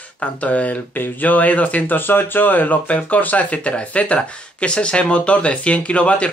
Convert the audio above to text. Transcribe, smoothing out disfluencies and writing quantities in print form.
Tanto el Peugeot E208, el Opel Corsa, etcétera, etcétera, que es ese motor de 100 kilovatios.